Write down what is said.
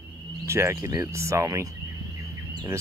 Jack and it saw me. And